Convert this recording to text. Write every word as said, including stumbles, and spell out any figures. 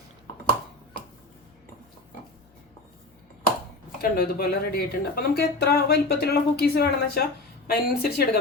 കണ്ടോ, ഇതുപോലെ റെഡി ആയിട്ടുണ്ട്. അപ്പോൾ നമുക്ക് എത്ര വലിപ്പത്തിലുള്ള കുക്കീസ് വേണമെന്ന് വെച്ചാൽ അതിനനുസരിച്ച് എടുക്കാം.